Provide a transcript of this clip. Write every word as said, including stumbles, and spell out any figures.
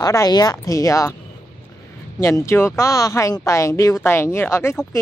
Ở đây á, thì uh, nhìn chưa có hoang tàn điêu tàn như ở cái khúc kia.